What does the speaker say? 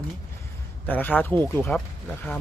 นี้ แต่ราคาถูกอยู่ครับ ราคา